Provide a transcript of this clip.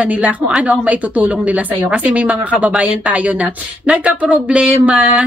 Nila kung ano ang maitutulong nila sa'yo. Kasi may mga kababayan tayo na nagka-problema.